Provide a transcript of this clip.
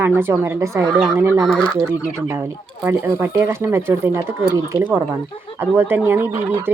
കാണുന്ന ചുമരിന്റെ സൈഡ് അങ്ങനെയെല്ലാം അവർ കയറി ഇരുന്നിട്ടുണ്ടാവല്. പട്ടിക കഷ്ണം വെച്ച് കൊടുത്തതിനകത്ത് കയറിയിരിക്കൽ കുറവാണ്. അതുപോലെ തന്നെയാണ് ഈ BV3.